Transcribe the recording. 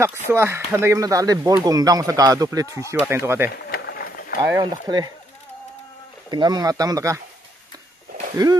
Rimchaksoa, andakemna da·alde bol gongdangsa gadopile tusiwatengjokade. Aio, indakpile. Ding·aming ataming daka.